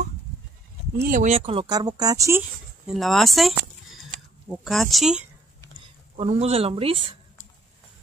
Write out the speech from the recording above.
Y le voy a colocar bocachi en la base. Bocachi con humus de lombriz.